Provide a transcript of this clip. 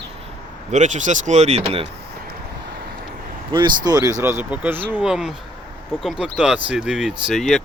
До речі, все скло рідне. По історії зразу покажу вам. По комплектації дивіться, є.